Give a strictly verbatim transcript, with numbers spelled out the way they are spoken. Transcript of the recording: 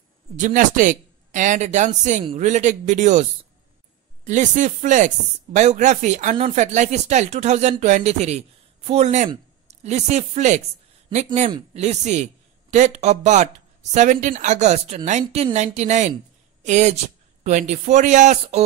Gymnastic and dancing related videos. Lissy Flex biography, unknown fact, lifestyle two thousand twenty-three. Full name Lissy Flex, nickname Lissy, date of birth seventeenth August nineteen ninety-nine, age twenty-four years old.